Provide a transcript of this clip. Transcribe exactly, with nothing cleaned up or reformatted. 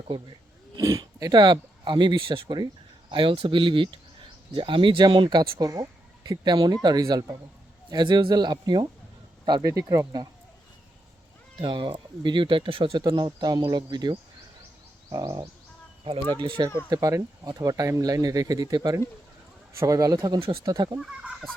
করবে। এটা আমি বিশ্বাস করি, I also believe it, যে আমি যেমন কাজ করব ঠিক তেমনই তার রেজাল্ট পাবো। অ্যাজ ইউজুয়াল আপনিও তার ব্যতিক্রম না। তা ভিডিওটা একটা সচেতনতামূলক ভিডিও, ভালো লাগলে শেয়ার করতে পারেন অথবা টাইম লাইনে রেখে দিতে পারেন। সবাই ভালো থাকুন, সুস্থ থাকুন।